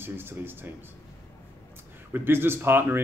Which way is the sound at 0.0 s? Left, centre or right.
Right.